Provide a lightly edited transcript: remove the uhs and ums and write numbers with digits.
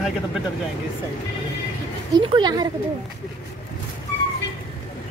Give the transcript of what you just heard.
के दब्बे दब जाएंगे इस साइड। इनको यहाँ रख दो।